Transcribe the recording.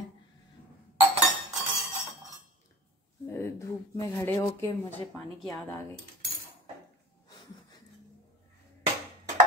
धूप में खड़े होके मुझे पानी की याद आ गई।